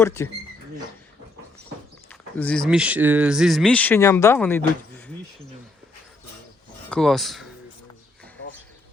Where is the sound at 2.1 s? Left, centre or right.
Centre.